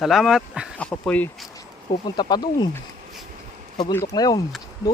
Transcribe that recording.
Salamat. Ako po'y pupunta pa doon sa bundok na yun.